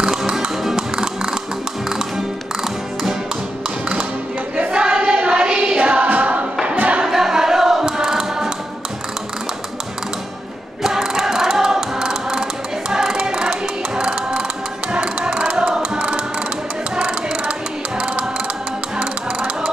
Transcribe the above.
Dios te salve María, blanca paloma. Blanca paloma, Dios te salve María, blanca paloma, Dios te salve María, blanca paloma.